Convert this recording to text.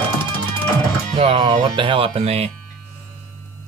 Oh, what the hell happened there?